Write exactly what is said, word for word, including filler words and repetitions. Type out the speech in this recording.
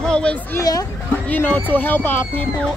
Always here, you know, to help our people.